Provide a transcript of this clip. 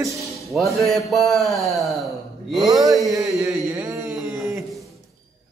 Water apple. Yeah, yeah, yeah, yeah.